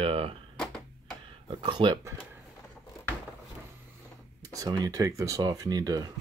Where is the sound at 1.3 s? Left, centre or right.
Right.